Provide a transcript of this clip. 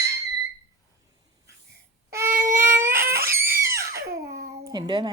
เห็นด้วยไหม